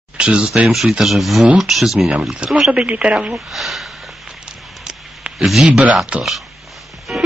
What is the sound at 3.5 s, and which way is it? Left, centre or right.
Speech, centre.